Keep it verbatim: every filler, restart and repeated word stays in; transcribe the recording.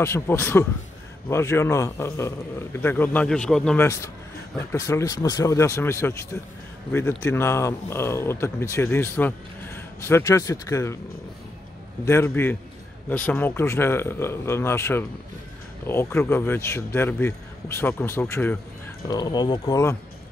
Našem poslu važi ono gde god nađeš zgodno mesto. Dakle, sreli smo se ovde, ja sam mislio da ćete videti na utakmici jedinstva. Sve čestitke, derbi, ne samo okružne naše okruga, već derbi u svakom slučaju ovo kola.